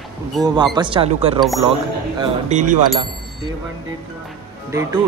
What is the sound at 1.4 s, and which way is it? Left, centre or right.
Speech, centre.